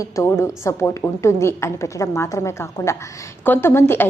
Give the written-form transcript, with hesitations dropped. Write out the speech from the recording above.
తోడు సపోర్ట్ ఉంటుంది అని పెట్టడం మాత్రమే కాకుండా కొంతమంది.